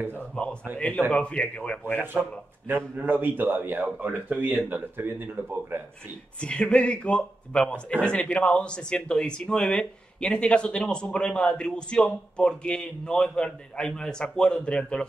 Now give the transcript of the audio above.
Vamos a ver, él no confía en que voy a poder hacerlo. No, no lo vi todavía, o lo estoy viendo y no lo puedo creer. Sí. Si el médico, vamos, este es el epigrama 11-119, y en este caso tenemos un problema de atribución porque no es, hay un desacuerdo entre la antología.